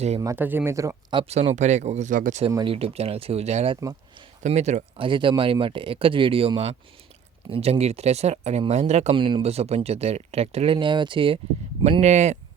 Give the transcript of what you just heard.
જય માતાજી મિત્રો, આપ સૌનું ફરી એક વખત સ્વાગત છે મારી યુટ્યુબ ચેનલ શિવ જાહેરાતમાં. તો મિત્રો, આજે તમારી માટે એક જ વિડીયોમાં જંગીર થ્રેસર અને મહિન્દ્રા કંપનીનું 275 ટ્રેક્ટર લઈને આવ્યા છીએ. બંને.